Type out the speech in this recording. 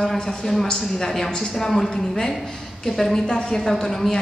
Organización más solidaria, un sistema multinivel que permita cierta autonomía.